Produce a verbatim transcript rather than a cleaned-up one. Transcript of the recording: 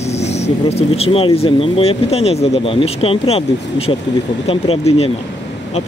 Po prostu wytrzymali ze mną, bo ja pytania zadawałem. Ja szukałem prawdy u świadków Jehowy. Tam prawdy nie ma. A